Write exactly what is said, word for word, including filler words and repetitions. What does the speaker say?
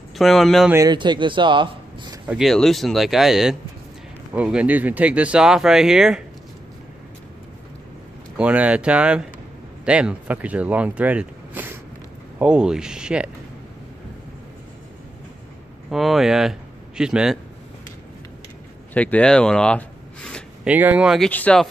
twenty-one millimeter, take this off, or get it loosened like I did. What we're gonna do is we're gonna take this off right here. One at a time. Damn, fuckers are long threaded. Holy shit. Oh yeah, she's mint. Take the other one off. And you're gonna wanna get yourself